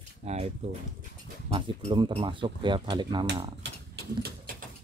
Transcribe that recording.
Nah, itu masih belum termasuk biaya balik nama.